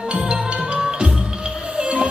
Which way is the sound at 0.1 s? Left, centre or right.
Right.